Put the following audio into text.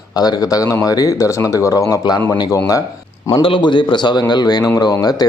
அதற்கு தகுந்த மாதிரி தரிசனத்துக்கு வர்றவங்க பிளான் பண்ணிக்கோங்க. மண்டல பூஜை பிரசாதங்கள் வேணுங்கிறவங்க.